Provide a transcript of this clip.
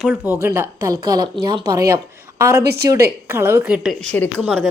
ഇപ്പോൾ പോകണ്ട, തൽക്കാലം ഞാൻ പറയാം. അറബിച്ചിയുടെ കളവ് കേട്ട് ശരിക്കും പറഞ്ഞാൽ.